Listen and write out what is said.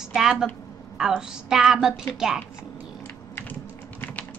Stab a pickaxe in you.